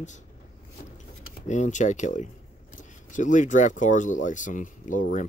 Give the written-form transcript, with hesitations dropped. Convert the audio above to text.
And Chad Kelly. So Leaf draft cards look like some lower end.